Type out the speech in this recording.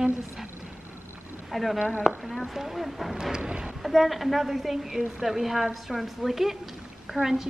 Antiseptic. I don't know how to pronounce that word. And then another thing is that we have Storm's Lickit crunchy